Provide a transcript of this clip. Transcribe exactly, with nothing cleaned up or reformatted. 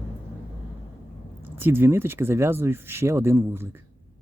Ці дві ниточки зав'язую в ще один вузлик.